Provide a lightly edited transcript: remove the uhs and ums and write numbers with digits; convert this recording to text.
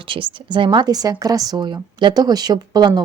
Займатися красою, для того, щоб планувати.